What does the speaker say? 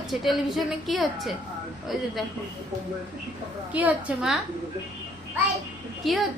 হচ্ছে টেলিভিশনে? কি হচ্ছে? ওই যে দেখো, কি হচ্ছে মা, কি হচ্ছে?